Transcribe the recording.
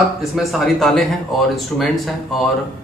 इसमें सारी तालें हैं और इंस्ट्रूमेंट्स हैं और।